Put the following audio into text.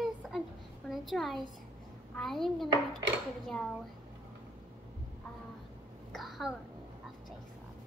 When it dries, I am gonna make a video coloring a face up.